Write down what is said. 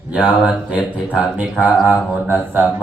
Yāvanteti dhammikā āhu nassa.